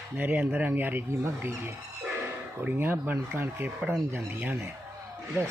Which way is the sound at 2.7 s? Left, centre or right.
Right.